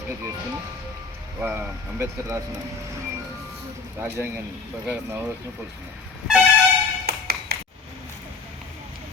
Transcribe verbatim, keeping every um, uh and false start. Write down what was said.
చేసుకుని వా- అంబేద్కర్ రాసిన రాజ్యాంగాన్ని ప్రకారం నవరత్న కొలుస్తున్నారు.